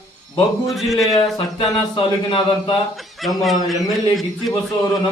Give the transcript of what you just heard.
ಬಗ್ಗು ಜಿಲ್ಲೆಯ ಸತ್ಯಾನಾಶ್ ತಾಲೂಕಿನಾದಂತ ನಮ್ಮ MLA Gichchi Basu ಅವರು.